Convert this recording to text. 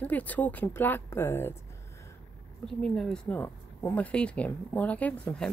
Be a talking blackbird. What do you mean no, he's not? What am I feeding him? Well, I gave him some hemp.